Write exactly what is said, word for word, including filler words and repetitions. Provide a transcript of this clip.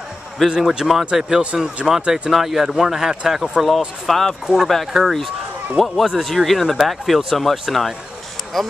Visiting with Jamonte Pilson. Jamonte, tonight you had one and a half tackle for loss, five quarterback hurries. What was it that you were getting in the backfield so much tonight? I